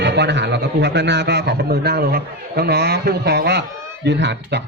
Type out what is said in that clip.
ป้อนอาหารเราก็ผู้ครับด้านหน้าก็ขอความมือนั่งลงครับน้องๆผู้ปกครองก็ยืนห่างจาก